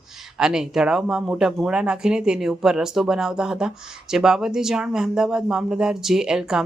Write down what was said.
અને તળાવમાં મોટા ભૂંગળા નાખીને તેની ઉપર રસ્તો બનાવતા હતા. જે બાબતની જાણ મહેમદાબાદ મામલતદાર જે.એલ.